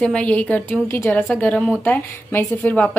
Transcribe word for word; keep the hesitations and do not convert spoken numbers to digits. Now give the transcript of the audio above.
मैं यही करती हूँ कि ज़रा सा गर्म होता है मैं इसे फिर वापस।